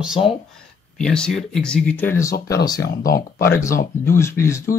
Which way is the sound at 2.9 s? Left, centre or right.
Left.